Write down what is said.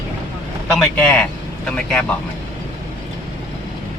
ต้องไปแก้เบาะใหม่